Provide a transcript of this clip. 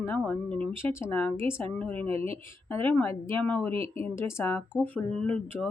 ಒಂದು ನಿಮಿಷ ಚೆನ್ನಾಗಿ ಸಣ್ಣ ಉರಿನಲ್ಲಿ, ಅಂದರೆ ಮಧ್ಯಮ ಉರಿ ಇದ್ದರೆ ಸಾಕು, ಫುಲ್ಲು.